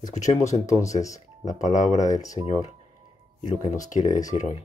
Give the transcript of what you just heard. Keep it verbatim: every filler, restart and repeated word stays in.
Escuchemos entonces la palabra del Señor y lo que nos quiere decir hoy.